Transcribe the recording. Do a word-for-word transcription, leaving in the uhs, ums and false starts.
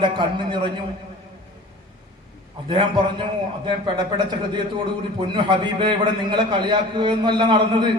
കണ്ണ് നിറഞ്ഞു. അദ്ദേഹം പറഞ്ഞു, അദ്ദേഹം പെടപെടച്ച ഹൃദയത്തോടുകൂടി, പൊന്നു ഹബീബെ, ഇവിടെ നിങ്ങളെ കളിയാക്കുകയൊന്നുമല്ല നടന്നത്.